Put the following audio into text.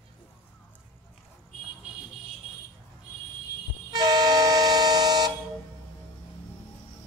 (no speech)